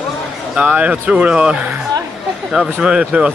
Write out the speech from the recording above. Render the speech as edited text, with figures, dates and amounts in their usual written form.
Nej, jag tror det har försvunnit nu.